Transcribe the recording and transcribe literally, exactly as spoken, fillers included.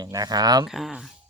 นะครับ ค่ะ